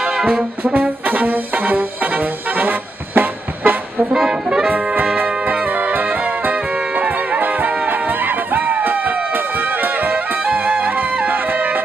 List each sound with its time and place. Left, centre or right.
0.0 s brass instrument: centre; by 3.7 s right
4.1 s music: centre
4.6 s brass instrument: right
5.1 s music: right